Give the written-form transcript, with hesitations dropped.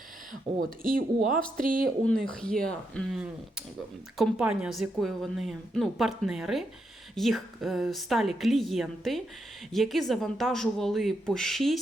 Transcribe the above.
От. І у Австрії у них є компанія, з якою вони, ну, партнери, їх сталі клієнти, які завантажували по 6.